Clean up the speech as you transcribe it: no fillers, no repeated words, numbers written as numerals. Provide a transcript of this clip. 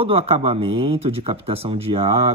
Todo o acabamento de captação de água.